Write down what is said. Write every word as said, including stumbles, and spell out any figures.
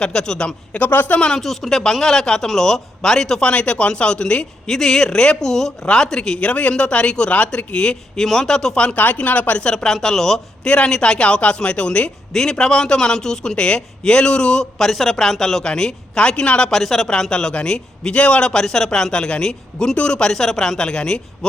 కట్గా చూద్దాం. ఇక ప్రస్తుతం మనం చూసుకుంటే బంగాళాఖాతంలో భారీ తుఫాన్ అయితే కొనసాగుతుంది. ఇది రేపు రాత్రికి ఇరవై ఎనిమిదో తారీఖు రాత్రికి ఈ మోంతా తుఫాన్ కాకినాడ పరిసర ప్రాంతాల్లో తీరాన్ని తాకే అవకాశం అయితే ఉంది. దీని ప్రభావంతో మనం చూసుకుంటే ఏలూరు పరిసర ప్రాంతాల్లో కానీ, కాకినాడ పరిసర ప్రాంతాల్లో కానీ, విజయవాడ పరిసర ప్రాంతాలు కానీ, గుంటూరు పరిసర ప్రాంతాలు కానీ.